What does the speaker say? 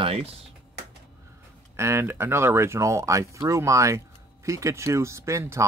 Nice. And another original, I threw my Pikachu Spintop